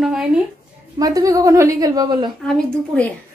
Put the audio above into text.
হয়নি। মা তুমি কখন হোলি খেলবা বলো? আমি দুপুরে।